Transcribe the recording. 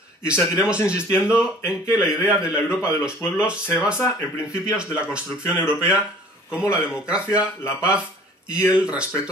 Y seguiremos insistiendo en que la idea de la Europa de los pueblos se basa en principios de la construcción europea como la democracia, la paz y el respeto.